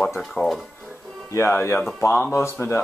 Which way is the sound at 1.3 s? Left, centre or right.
Left.